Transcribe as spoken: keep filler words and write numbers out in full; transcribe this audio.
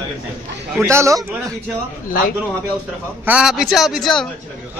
उठा लो। थोड़ा पीछे आओ। आप दोनों वहाँ पे आओ, उस तरफ आओ। हाँ हाँ, पीछे आओ, पीछे आओ।